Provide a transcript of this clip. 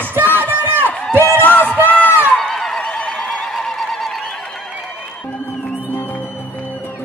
Adarê pîroz be!